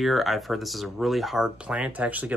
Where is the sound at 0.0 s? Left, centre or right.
Centre.